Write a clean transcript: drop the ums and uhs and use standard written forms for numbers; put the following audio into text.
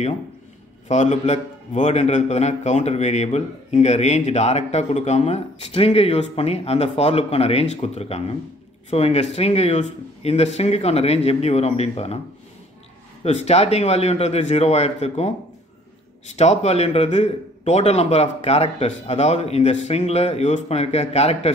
For லூப்பில் வேர்டுன்றது பார்த்தீங்கன்னா counter variable. இங்கே ரேஞ்ச் டேரெக்டாக கொடுக்காம ஸ்ட்ரிங்கை யூஸ் பண்ணி அந்த ஃபார் லூப்க்கான ரேஞ்ச் கொடுத்துருக்காங்க. ஸோ இங்கே ஸ்ட்ரிங்கை யூஸ், இந்த ஸ்ட்ரிங்குக்கான ரேஞ்ச் எப்படி வரும் அப்படின்னு பார்த்தோன்னா, ஸோ ஸ்டார்டிங் வேல்யூன்றது 0 ஆயிரத்துக்கும் stop வேல்யூன்றது total number of characters, அதாவது இந்த ஸ்ட்ரிங்கில் யூஸ் பண்ணியிருக்க கேரக்டர்ஸ்.